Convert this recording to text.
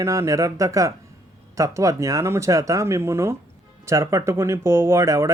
నిరర్ధక తత్వజ్ఞానము చేత మిమ్మును చెరపట్టుకుని పోవాడెవడైనా.